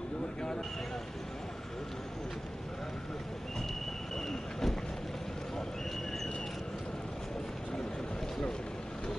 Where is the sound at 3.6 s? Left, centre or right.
Centre.